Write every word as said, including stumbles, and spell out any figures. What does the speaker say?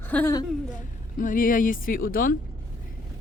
Марія їсть свій удон.